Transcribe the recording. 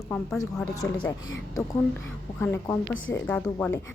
Compass ঘরে চলে যায়। তখন ওখানে কম্পাসের দাদু বলে।